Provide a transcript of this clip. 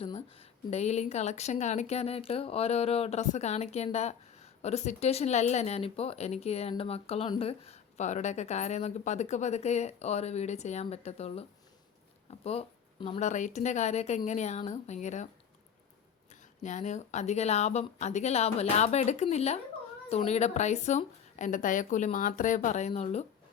Daily collection കാണിക്കാനായിട്ട് ഓരോരോ dress കാണിക്കേണ്ട ഒരു സിറ്റുവേഷനിലല്ല ഞാനിപ്പോൾ. എനിക്ക് രണ്ട് മക്കളുണ്ട്. അപ്പോൾ അവരുടെയൊക്കെ കാര്യം നോക്കി പതുക്കെ പതുക്കെ ഓരോ വീഡിയോ ചെയ്യാൻ പറ്റത്തുള്ളൂ. അപ്പോൾ നമ്മുടെ റേറ്റിന്റെ കാര്യമൊക്കെ ഇങ്ങനെയാണ്. ഭയങ്കര ഞാൻ അധിക ലാഭം എടുക്കുന്നില്ല. തുണിയുടെ പ്രൈസും എന്റെ തയ്യക്കൂലി മാത്രമേ പറയുന്നുള്ളൂ.